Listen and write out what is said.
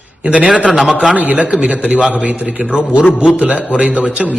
இந்த நேரத்தில் நமக்கான இலக்கு மிக தெளிவாக வைத்திருக்கின்றோம். ஒரு பூத்துல குறைந்தபட்சம்.